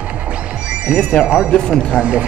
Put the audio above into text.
And yes, there are different kind of